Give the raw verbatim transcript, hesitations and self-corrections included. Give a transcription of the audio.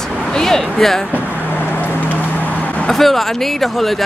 Are you? Yeah. I feel like I need a holiday.